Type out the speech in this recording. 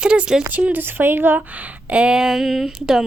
Teraz lecimy do swojego domu.